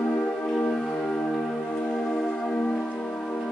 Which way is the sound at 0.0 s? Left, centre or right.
Left.